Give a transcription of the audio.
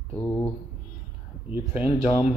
तो ये फ़ैन जाम।